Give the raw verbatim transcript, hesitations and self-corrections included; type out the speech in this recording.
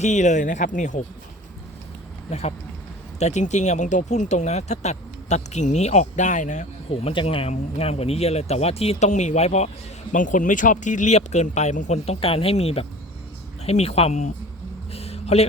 ที่เลยนะครับ นี่หก นะครับ แต่จริงๆอ่ะบางตัวพูดตรงนะ ถ้าตัดตัดกิ่งนี้ออกได้นะโอ้โหมันจะงามงามกว่านี้เยอะเลย แต่ว่าที่ต้องมีไว้เพราะบางคนไม่ชอบที่เรียบเกินไป บางคนต้องการให้มีแบบ ให้มีความ เขาเรียก